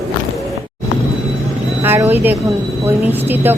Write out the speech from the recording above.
আর ওই দেখুন ওই মিষ্টির দোকান।